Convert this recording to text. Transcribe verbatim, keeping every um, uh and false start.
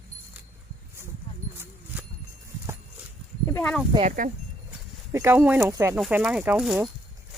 นี่ไปหาน้องแฝดกัน ไปเกาห้วยน้องแฝดน้องแฝดมาให้เกาหู